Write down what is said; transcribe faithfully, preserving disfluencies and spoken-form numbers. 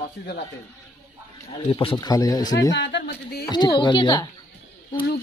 ये प्रसाद खा लिया, इसलिए स्टिक पकड़ लिया।